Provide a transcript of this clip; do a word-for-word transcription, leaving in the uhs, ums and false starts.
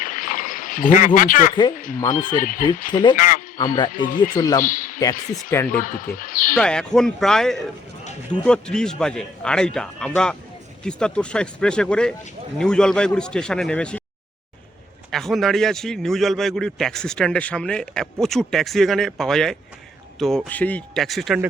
ঘুম ঘুম চোখে মানুষের ভিড় ঠেলে আমরা এগিয়ে চললাম ট্যাক্সি স্ট্যান্ডের দিকে। এখন প্রায় দুটো ত্রিশ বাজে, আড়াইটা। আমরা তিস্তা তোর্সা এক্সপ্রেসে করে নিউ জলপাইগুড়ি স্টেশনে নেমেছি। এখন দাঁড়িয়ে আছি নিউ জলপাইগুড়ি ট্যাক্সি স্ট্যান্ডের সামনে। প্রচুর ট্যাক্সি এখানে পাওয়া যায়। তো সেই ট্যাক্সি স্ট্যান্ডে।